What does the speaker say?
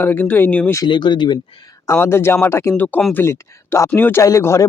কিন্তু এই নিয়মে সেলাই করে দিবেন। আমাদের জামাটা কিন্তু কমপ্লিট। তো আপনিও চাইলে ঘরে।